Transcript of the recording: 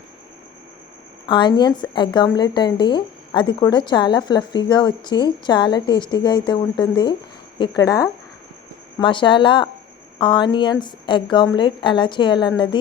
Onions egg omelette అండి. అది కూడా చాలా ఫ్లఫీగా వచ్చి చాలా టేస్టీగా అయితే ఉంటుంది. ఇక్కడ మసాలా onions egg omelette ఎలా చేయాలన్నది.